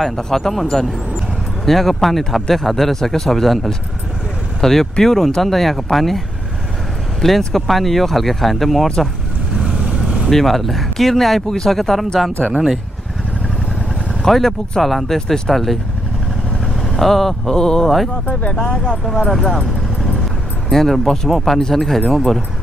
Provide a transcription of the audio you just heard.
भने त खतम हुन्छ नि। यहाँको पानी थाप्दै खाँदै रहेछ क्या सबैजनाले, तर यो प्योर हुन्छ नि त यहाँको पानी। प्लेन्सको पानी यो खालके खायो भने त मर्छ बिमारले। किर्ने आइपुगिसक्यो तर पनि जाम छैन नि, कहिले पुग्छ होला अन्त यस्तो स्टाइलले। ओहो है, भेटाएका तुम्हारा जाम। यहाँनिर बस्छु म, पानी सानी खाइदिउँ म बरु।